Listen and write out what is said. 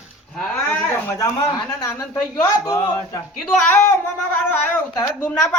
હા. મજામાં? આનંદ આનંદ થઈ ગયો તું. બસ. કીધું આયો મામા વાળો આયો, તરત બૂમ ના.